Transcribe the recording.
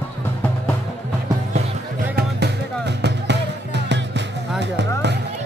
आ गया।